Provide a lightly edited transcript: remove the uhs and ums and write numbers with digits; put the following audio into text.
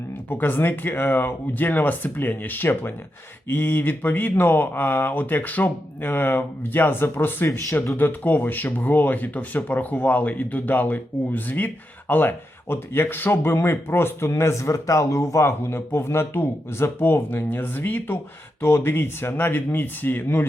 Показник удільного сцеплення, зчеплення. І відповідно, от якщо б я запросив ще додатково, щоб геологи то все порахували і додали у звіт, але от якщо би ми просто не звертали увагу на повноту заповнення звіту, то дивіться, на відмітці.